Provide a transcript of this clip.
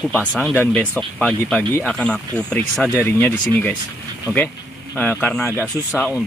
Aku pasang dan besok pagi-pagi akan aku periksa jaringnya di sini guys. Oke, karena agak susah.